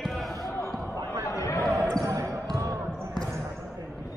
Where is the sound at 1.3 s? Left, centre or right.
Left.